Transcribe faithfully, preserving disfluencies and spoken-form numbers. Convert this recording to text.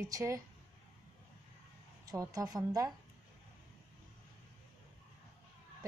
पीछे चौथा फंदा।